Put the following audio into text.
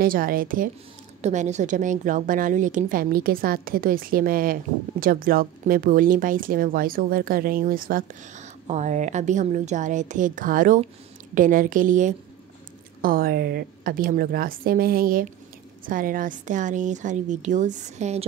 जा रहे थे तो मैंने सोचा मैं एक व्लॉग बना लूँ, लेकिन फैमिली के साथ थे तो इसलिए मैं जब व्लॉग में बोल नहीं पाई, इसलिए मैं वॉइस ओवर कर रही हूँ इस वक्त। और अभी हम लोग जा रहे थे घारो डिनर के लिए और अभी हम लोग रास्ते में हैं। ये सारे रास्ते आ रहे हैं, सारी वीडियोस हैं जो।